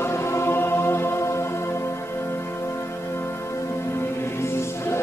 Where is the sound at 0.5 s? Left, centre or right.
Left.